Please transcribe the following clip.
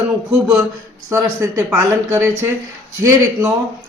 ખૂબ સરસ રીતે પાલન કરે છે. જે રીતનો.